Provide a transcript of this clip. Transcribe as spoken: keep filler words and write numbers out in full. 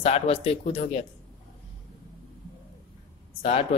साठ बजते खुद हो गया था, साठ।